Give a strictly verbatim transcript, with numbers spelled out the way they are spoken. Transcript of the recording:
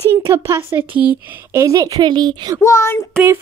Capacity is literally one fifty.